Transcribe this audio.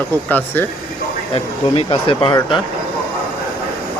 খুব কাছে, একদমই কাছে পাহাড়টা।